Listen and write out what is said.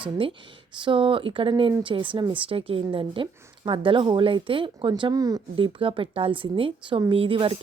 So ఇక్కడ నేను చేసిన మిస్టేక్ ఏంటంటే మధ్యలో హోల్ అయితే కొంచెం డీప్గా పెట్టాల్సింది. సో మీది వరకు.